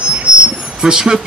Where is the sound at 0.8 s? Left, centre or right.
Centre.